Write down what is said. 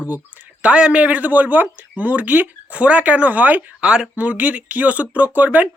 তাই আমি এই ভিডিওতে বলবো মুরগি খোরা কেন হয় আর মুরগির কী ওষুধ প্রয়োগ করবেন।